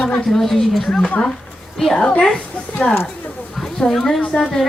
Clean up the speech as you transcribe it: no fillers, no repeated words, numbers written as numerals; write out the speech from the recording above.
들어주시겠습니까? We against THAAD. 저희는 사드를.